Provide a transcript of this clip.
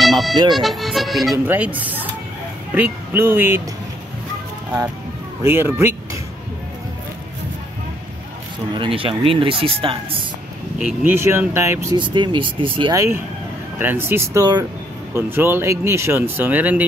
Muffler. So pillion rides, brake fluid, at rear brake. So meron din siyang wind resistance. Ignition type system is TCI, transistor control ignition. So meron din